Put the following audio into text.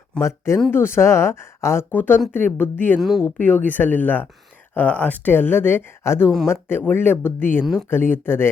ಮತ್ತೆಂದೂ ಸಹ ಆ ಕುತಂತ್ರಿ ಬುದ್ಧಿಯನ್ನು ಉಪಯೋಗಿಸಲಿಲ್ಲ. ಅಷ್ಟೇ ಅಲ್ಲದೆ ಅದು ಮತ್ತೆ ಒಳ್ಳೆಯ ಬುದ್ಧಿಯನ್ನು ಕಲಿಯುತ್ತದೆ.